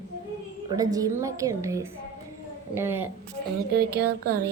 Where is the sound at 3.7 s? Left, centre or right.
Right.